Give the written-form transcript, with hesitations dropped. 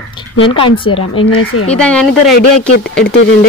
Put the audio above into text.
ഞാൻ കാണിച്ചു തരാം എങ്ങനെ ചെയ്യാം. ഇതാ ഞാനിത് റെഡിയാക്കി എടുത്തിട്ടുണ്ട്.